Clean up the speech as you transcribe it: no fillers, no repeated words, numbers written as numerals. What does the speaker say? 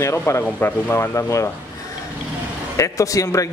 Para comprarte una banda nueva. Esto siempre.